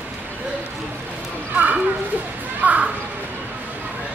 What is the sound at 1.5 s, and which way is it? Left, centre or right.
Children playing, right.